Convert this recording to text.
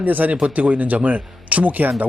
예산이 버티고 있는 점을 주목해야 한다고.